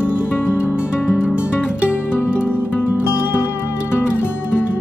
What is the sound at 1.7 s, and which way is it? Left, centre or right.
Music, right.